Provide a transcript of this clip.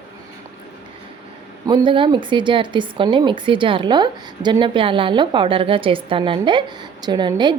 ముందుగా mixie jar తీసుకొని mixie జార్లో జొన్న ప్యాలాలు పౌడర్గా చేస్తానండి. చూడండి.